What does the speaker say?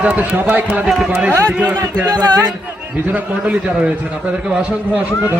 যাতে সবাই খেলা দেখতে পারে সেদিকেও একটু খেয়াল রাখবেন। বিচারক মন্ডলী যারা রয়েছেন, আপনাদেরকে অসংখ্য অসংখ্য।